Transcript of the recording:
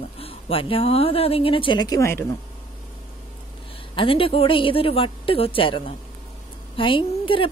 വല്ലാതെ അതിങ്ങനെ ചിലയ്ക്കുമായിരുന്നു. അതിന്റെ കൂടെ ഇതൊരു വട്ട് കൊച്ചായിരുന്നു. ഭയങ്കര.